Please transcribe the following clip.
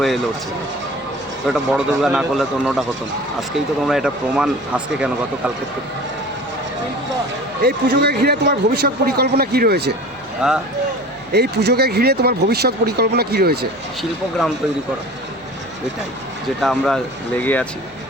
হয়ে লড়ছে। তো এটা বড় দুর্গা না করলে তো অন্যটা হতো না। আজকেই তো তোমরা এটা প্রমাণ, আজকে কেন গতকালকে তো। এই পুজোকে ঘিরে তোমার ভবিষ্যৎ পরিকল্পনা কি রয়েছে? হ্যাঁ, এই পুজোকে ঘিরে তোমার ভবিষ্যৎ পরিকল্পনা কি রয়েছে? শিল্পগ্রাম তৈরি করা, এটাই যেটা আমরা লেগে আছি।